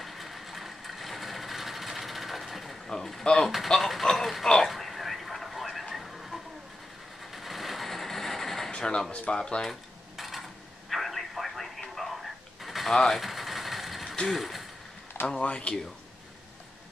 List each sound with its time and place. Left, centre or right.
0.0 s vehicle: centre
2.9 s speech: centre
4.6 s a sound: centre
7.3 s vehicle: centre
8.7 s a sound: left
9.1 s speech: left
10.1 s a sound: centre
10.9 s radio: centre
12.9 s speech: centre
13.2 s vehicle: centre
14.2 s speech: centre
15.2 s speech: left